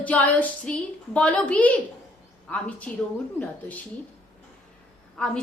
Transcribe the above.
জয়শ্রী বলবীর, আমি চির উন্নত শির, আমি।